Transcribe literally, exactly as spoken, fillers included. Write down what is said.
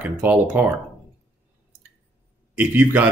And fall apart. If you've got